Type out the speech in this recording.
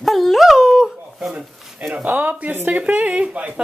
Hello! Up you stick a pee.